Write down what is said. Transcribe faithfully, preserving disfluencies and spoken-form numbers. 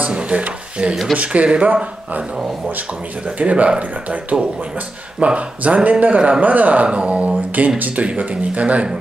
ので、えー、よろしければあの申し込みいただければありがたいと思います。まあ、残念ながらまだあの現地というわけにいかないもの。